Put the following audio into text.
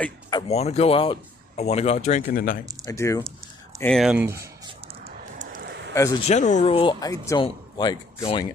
I want to go out. I want to go out drinking tonight. I do. And as a general rule, I don't like going